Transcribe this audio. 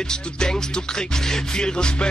Du denkst, du kriegst viel Respekt.